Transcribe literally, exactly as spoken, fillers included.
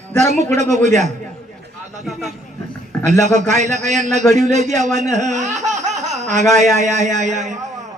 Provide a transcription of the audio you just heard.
जरा मुकडं बघू द्या. आणि लका काय लका यांना घडवलंय देवानं. आगा या या या या.